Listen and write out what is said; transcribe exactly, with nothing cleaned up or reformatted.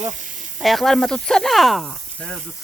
Ayaklarımı tutsana. He, tut.